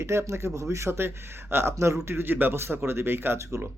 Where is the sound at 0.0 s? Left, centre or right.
Right.